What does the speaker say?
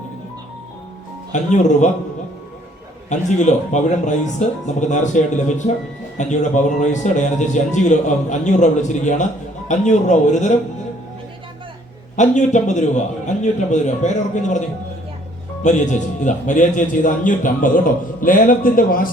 500 രൂപ. 5 കിലോ പവിഴം റൈസ് നമുക്ക് നേർച്ചയായിട്ട് ലഭിച്ച 5 കിലോ പവിഴം റൈസ്. ഡയാന ചേച്ചി 5 കിലോ 500 രൂപ വിളിച്ചിരിക്കുകയാണ്. 500 രൂപ ഒരു തരം. 550 രൂപ, 550 രൂപ. പേരുറക്കെന്ന് പറഞ്ഞു. മരിയ ചേച്ചി. ഇതാ മരിയ ചേച്ചി, ഇതാ 550 കേട്ടോ. ലേലത്തിന്റെ വാശി.